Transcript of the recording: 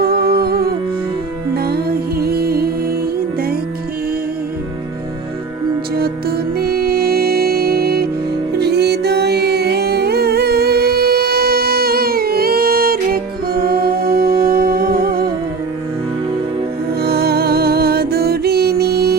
নাহি দেখে, যতনে হৃদয়ে রেখো আদরিণী।